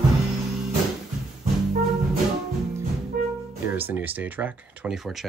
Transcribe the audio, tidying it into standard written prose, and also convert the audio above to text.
Here's the new stage rack, 24 channel.